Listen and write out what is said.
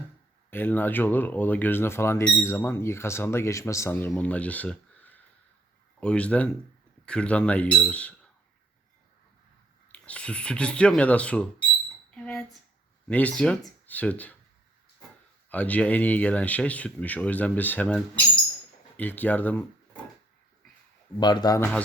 Eline acı olur. O da gözüne falan değdiği zaman yıkasan da geçmez sanırım onun acısı. O yüzden kürdanla yiyoruz. Süt istiyorum ya da su? Evet. Ne istiyorsun? Süt. Acıya en iyi gelen şey sütmüş. O yüzden biz hemen ilk yardım bardağını hazır.